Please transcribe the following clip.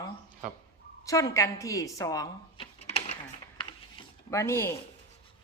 ครับ ชนกันที่2ค่ะวันนี้